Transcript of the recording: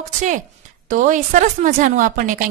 છે, તો એ સરસ મજાનું આપણને કંઈક.